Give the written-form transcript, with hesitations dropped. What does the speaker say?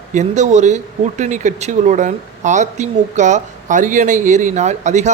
எந்த ஒரு கூட்டணி கட்சிகளுடன் அதிமுக அரியணை ஏறினால் அதிகார.